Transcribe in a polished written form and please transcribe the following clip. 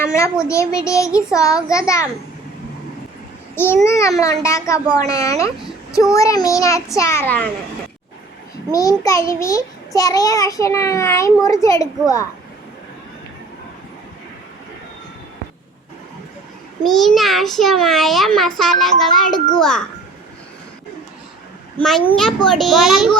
നമ്മളെ പുതിയ വീഡിയോയ്ക്ക് സ്വാഗതം. ഇന്ന് നമ്മൾ ഉണ്ടാക്കാൻ പോണതാണ് ചൂര മീൻ അച്ചാറാണ്. മീൻ കഴുകി ചെറിയ കഷണങ്ങളായി മുറിച്ചെടുക്കുക. മീനാവശ്യമായ മസാലകൾ എടുക്കുക. മഞ്ഞപ്പൊടി, മുളക്.